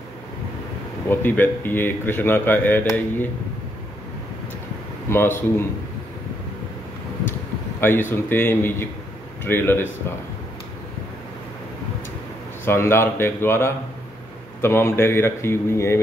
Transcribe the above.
बहुत ही बेहतर। ये कृष्णा का ऐड है, ये मासूम। आइए सुनते हैं म्यूजिक ट्रेलर इसका। शानदार डेक द्वारा तमाम डेक रखी हुई हैं।